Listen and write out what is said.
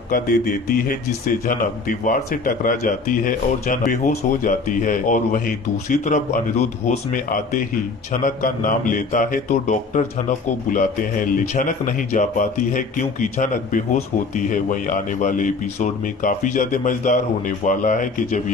धक्का दे देती है, जिससे झनक दीवार से टकरा जाती है और झनक बेहोश हो जाती है। और वहीं दूसरी तरफ अनिरुद्ध होश में आते ही झनक का नाम लेता है तो डॉक्टर झनक को बुलाते हैं, लेकिन झनक नहीं जा पाती है क्योंकि झनक बेहोश होती है। वहीं आने वाले एपिसोड में काफी ज्यादा मजेदार होने वाला है कि जब।